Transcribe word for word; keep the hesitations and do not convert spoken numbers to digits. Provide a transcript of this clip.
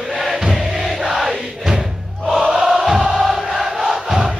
に抱いて。